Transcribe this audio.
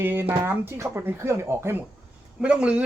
น้ำที่เข้าไปในเครื่องเนี่ยออกให้หมด ไม่ต้องรื้อ